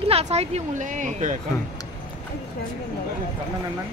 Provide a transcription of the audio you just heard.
La chai ti ung le. Okay, come.